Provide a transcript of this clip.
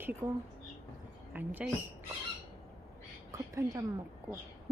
키고 앉아있고 커피 한 잔 먹고.